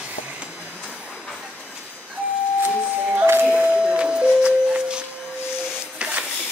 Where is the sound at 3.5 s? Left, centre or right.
Centre.